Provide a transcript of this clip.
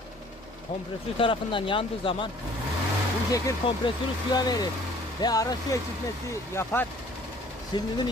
Kompresör tarafından yandığı zaman bu şekil kompresörü suya verir ve ara su eksiltmesi yapar. Silindirin.